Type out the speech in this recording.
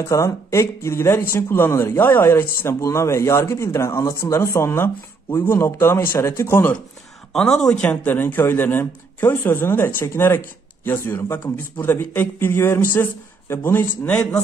Kalan ek bilgiler için kullanılır. Yay ayraç içinde bulunan ve yargı bildiren anlatımların sonuna uygun noktalama işareti konur. Anadolu kentlerinin, köylerinin köy sözünü de çekinerek yazıyorum. Bakın biz burada bir ek bilgi vermişiz ve bunu nasıl